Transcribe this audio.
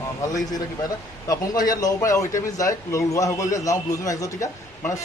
ভাল লাগিছে এতিয়া কিবা এটা। তো আপোনালোকৰ ইয়াত ল'ব পাৰে। আৰু এতিয়া আমি যাই লোৱা হৈ গ'ল যে যাওঁ ব্লুজম এক্সটিকা মানে।